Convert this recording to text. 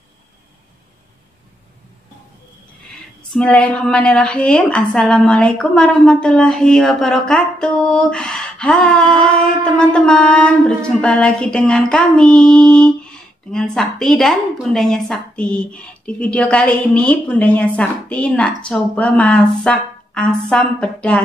Bismillahirrahmanirrahim. Assalamualaikum warahmatullahi wabarakatuh. Hai teman-teman, berjumpa lagi dengan kami, dengan Sakti dan bundanya Sakti. Di video kali ini bundanya Sakti nak coba masak asam pedas.